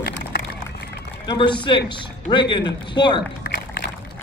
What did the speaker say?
Number 6, Reagan Clark.